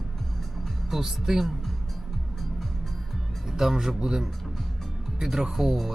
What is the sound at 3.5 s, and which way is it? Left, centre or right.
Speech, centre.